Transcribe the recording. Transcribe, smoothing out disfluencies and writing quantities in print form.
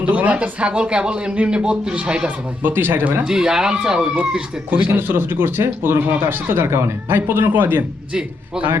দুই দাঁতের ছাগল কেবল এমনি এমনি 32 হাইট আছে ভাই। 32 হাইট হবে না? জি, আরামসে হবে 32 33। খুবই কিন্তু ছোটাছুটি করছে, প্রজনন ক্ষমতা আসছে তো যার কারণে। ভাই প্রজনন করা দিন। জি। কারণ।